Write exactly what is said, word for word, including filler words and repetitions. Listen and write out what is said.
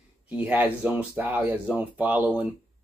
He has his own style. He has his own following.